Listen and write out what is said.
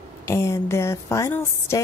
And the final stage.